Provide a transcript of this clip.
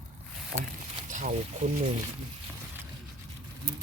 ไปเฒ่าคนหนึ่ง.